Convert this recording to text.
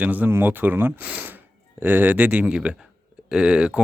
Motorunun dediğim gibi.